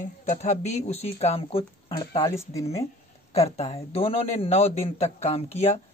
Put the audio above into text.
तथा बी उसी काम को 48 दिन में करता है। दोनों ने 9 दिन तक काम किया।